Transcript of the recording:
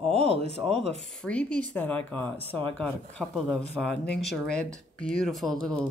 All is all the freebies that I got. So I got a couple of Ningxia Red beautiful little